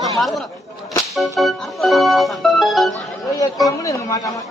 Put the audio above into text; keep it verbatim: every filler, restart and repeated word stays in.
ஐயோ, கம்முன்னு இருக்க மாட்டாமா.